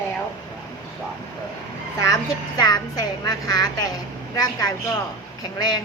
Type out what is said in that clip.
แล้ว 33 แสงนะคะ แต่ร่างกายก็แข็งแรง